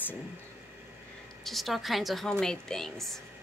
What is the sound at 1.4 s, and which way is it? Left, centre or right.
A woman's voice, centre.